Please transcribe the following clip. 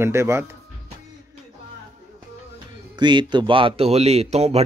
घंटे बाद क्वीत बात होली तो।